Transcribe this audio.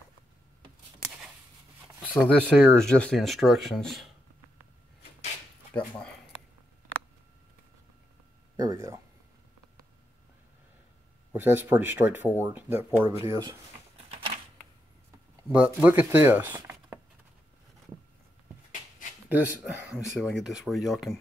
So this here is just the instructions. Got my, here we go. Which that's pretty straightforward, that part of it is. But look at this. This, let me see if I can get this where y'all can.